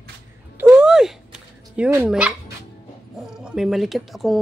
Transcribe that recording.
Uy! Yun, may malikit akong.